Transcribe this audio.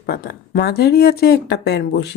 পাতা। মাঝারি আছে একটা প্যান বসিয়ে।